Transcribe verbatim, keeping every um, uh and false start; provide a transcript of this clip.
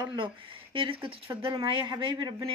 الله. يا ريتكم تتفضلوا معايا يا حبايبي، ربنا.